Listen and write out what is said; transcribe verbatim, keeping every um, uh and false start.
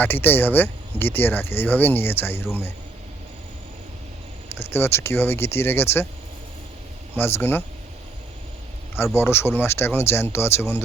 কাঠিতে এইভাবে গিতিয়ে রাখে, এইভাবে নিয়ে যায় রুমে। দেখতে পাচ্ছ কীভাবে গিতিয়ে রেখেছে মাছগুলো। আর বড় শোল মাছটা এখনো জ্যান্ত আছে বন্ধু।